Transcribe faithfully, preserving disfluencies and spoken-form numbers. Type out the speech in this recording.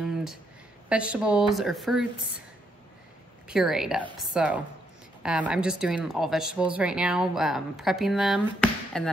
Vegetables or fruits pureed up. So um, I'm just doing all vegetables right now, um, prepping them, and then